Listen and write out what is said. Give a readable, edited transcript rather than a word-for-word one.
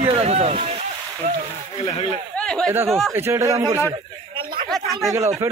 দেখো সব, এই দেখো এই ছেলেটা জাম করছে, দেখে নাও ফের।